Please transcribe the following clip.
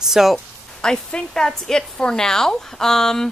So I think that's it for now.